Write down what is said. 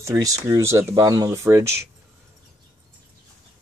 Three screws at the bottom of the fridge.